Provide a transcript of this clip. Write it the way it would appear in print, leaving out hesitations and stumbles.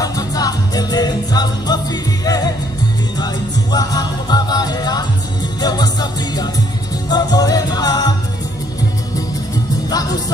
E le taugofie i nai tuaa o mavae atu le wasafia o oe ma.